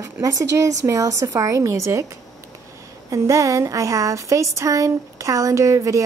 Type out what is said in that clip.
Messages, mail, Safari, music. And then I have FaceTime, calendar, video.